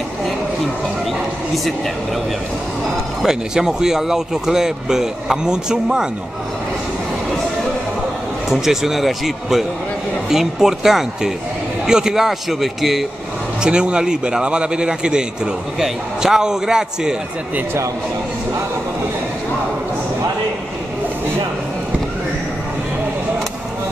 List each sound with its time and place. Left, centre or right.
3.2 s speech: centre
8.5 s speech: centre
13.6 s speech: centre